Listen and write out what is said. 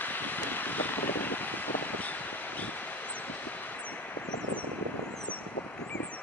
(no speech)